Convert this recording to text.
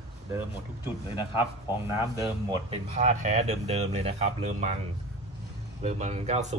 เดิมหมดทุกจุดเลยนะครับฟองน้ำเดิมหมดเป็นผ้าแท้เดิมๆเลยนะครับเลอมัง 90